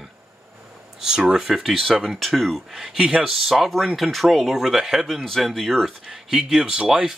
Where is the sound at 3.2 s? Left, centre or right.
Centre.